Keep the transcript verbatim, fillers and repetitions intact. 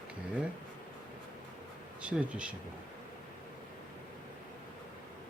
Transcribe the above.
이렇게 칠해 주시고.